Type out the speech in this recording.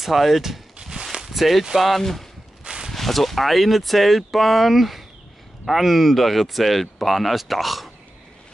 Halt Zeltbahn, also eine Zeltbahn, andere Zeltbahn als Dach.